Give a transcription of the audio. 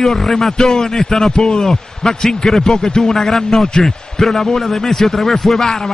Remató, en esta no pudo. Maxime Crépeau, que tuvo una gran noche, pero la bola de Messi otra vez fue bárbara.